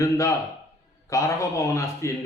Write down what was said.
இருந்தால் காரகோபவனாஸ்தி.